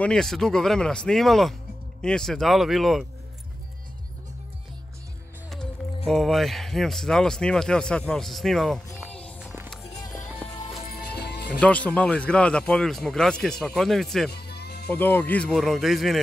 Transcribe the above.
Nije se dugo vremena snimalo, nije se dalo, bilo, nije se dalo snimati, evo sad malo se snimamo. Došli smo malo iz grada, pobjegli smo gradske svakodnevice, od ovog izbornog da izvine.